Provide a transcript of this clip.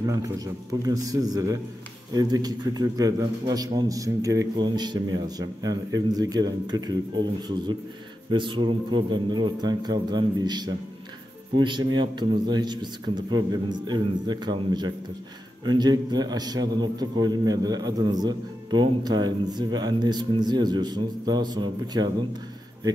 Ercüment Hocam, bugün sizlere evdeki kötülüklerden ulaşmanız için gerekli olan işlemi yazacağım. Yani evinize gelen kötülük, olumsuzluk ve sorun problemleri ortadan kaldıran bir işlem. Bu işlemi yaptığımızda hiçbir sıkıntı probleminiz evinizde kalmayacaktır. Öncelikle aşağıda nokta koyduğum yerlere adınızı, doğum tarihinizi ve anne isminizi yazıyorsunuz. Daha sonra bu kağıdın